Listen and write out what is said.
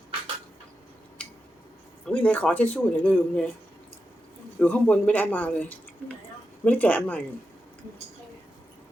อุ้ยในขอเช็ดชู่เนี่ยลืมเลย อยู่ข้างบนไม่ได้เอามาเลย ไหนอ่ะ ไม่ได้แกะอันใหม่ อืมโอเค